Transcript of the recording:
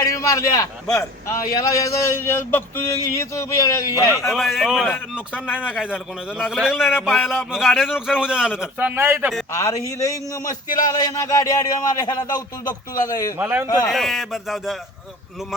आडवी मारल्या. बर. हा, याला बघतो हीच हे आहे. एक मिनिट, नुकसान नाही ना काय झालं कोणाचं? लागलं बिगलं नाही ना पायाला? मग गाड्याचं नुकसान होत्या झालं तर. नुकसान नाही तर. अरे ही लई मस्तीला आलाय ना, गाडी आडव्या मारल्या, ह्याला धावतो बघतो दादा हे. मला येऊन ए, बरं जाऊ द्या.